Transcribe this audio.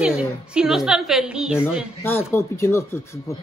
Si no están felices. No, es como pinche no, pues,